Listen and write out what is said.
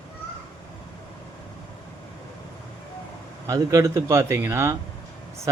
அதுக்கடுத்து பார்த்தீங்கன்னா.